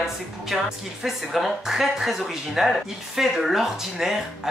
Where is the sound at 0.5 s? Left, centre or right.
Centre.